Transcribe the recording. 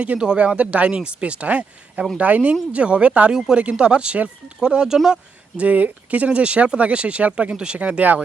কিন্তু হবে আমাদের ডাইনিং স্পেসটা, হ্যাঁ। এবং ডাইনিং যে হবে তারই উপরে কিন্তু আবার শেলফ করার জন্য যে কিচেনে যে শেলফ থাকে সেই শেলফটা কিন্তু সেখানে দেওয়া হয়েছে।